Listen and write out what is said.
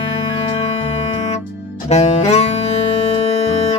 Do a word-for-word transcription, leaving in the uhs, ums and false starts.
(no speech)